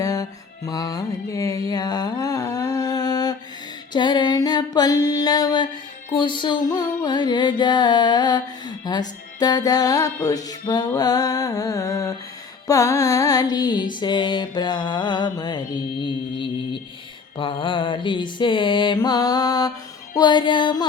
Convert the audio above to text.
ಮಾಲೆಯ ಚರಣ ಪಲ್ಲವ ಕುಸುಮವರದ ಹಸ್ತದ ಪುಷ್ಪವ ಪಾಲಿಸೆ ಭ್ರಾಮರಿ, ಪಾಲಿಸೆ ಮಾ ವರಮ.